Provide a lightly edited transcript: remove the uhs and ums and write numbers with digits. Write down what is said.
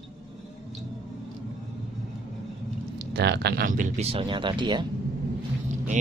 Kita akan ambil pisaunya tadi ya. Ini.